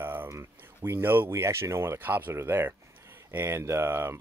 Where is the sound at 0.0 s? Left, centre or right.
Right.